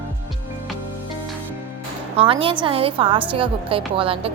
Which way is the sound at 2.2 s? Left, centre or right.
Centre.